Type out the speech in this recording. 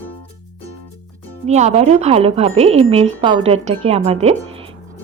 নিয়ে আবারও ভালোভাবে এই মিল্ক পাউডারটাকে আমাদের